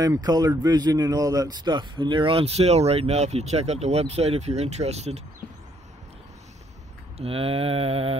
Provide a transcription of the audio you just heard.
Colored vision and all that stuff. And they're on sale right now if you check out the website if you're interested.